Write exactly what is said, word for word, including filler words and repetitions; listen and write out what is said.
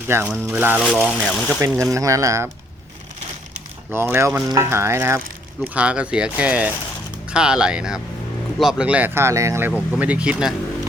ทุกอย่างมันเวลาเราลองเนี่ย มันก็เป็นเงินทั้งนั้นแหละครับ ลองแล้วมันไม่หายนะครับ ลูกค้าก็เสียแค่ ค่าอะไหล่นะครับ รอบแรกๆค่าแรงอะไรผมก็ไม่ได้คิดนะ